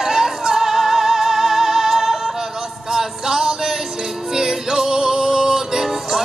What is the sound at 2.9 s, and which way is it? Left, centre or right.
Music, right.